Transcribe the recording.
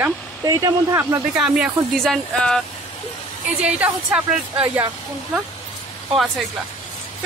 তো এইটার মধ্যে আপনাদেরকে আমি এখন ডিজাইন, এই যে এইটা হচ্ছে আপনার ইয়া কোনগুলো, ও আচ্ছা এগুলা।